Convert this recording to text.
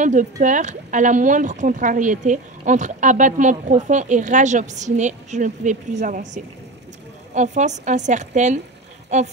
De peur à la moindre contrariété, entre abattement profond et rage obstinée, je ne pouvais plus avancer. Enfance incertaine.